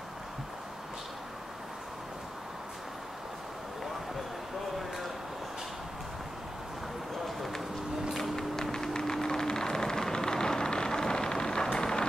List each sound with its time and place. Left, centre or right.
7.2 s a sound: centre
8.2 s run: centre
8.7 s vehicle: centre